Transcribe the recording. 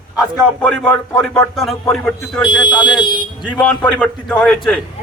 আজকে পরিবর্তিত হয়েছে, তাদের জীবন পরিবর্তিত হয়েছে।